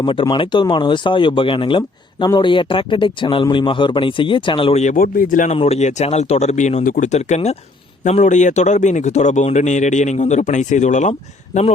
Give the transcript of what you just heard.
மற்றும் அனைத்து விதமான விவசாய உபகரணங்களும் நம்மளுடைய Tractor Tech channel மூலியமாக விற்பனை செய்ய சேனலுடைய போட் பேஜில் நம்மளுடைய சேனல் தொடர்பு எண் வந்து கொடுத்துருக்கங்க. நம்மளுடைய தொடர்பு எண்ணுக்கு தொடர்பு கொண்டு நேரடியாக நீங்கள் வந்து விற்பனை செய்து கொள்ளலாம்.